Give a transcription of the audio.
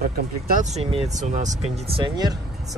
Про комплектацию: имеется у нас кондиционер,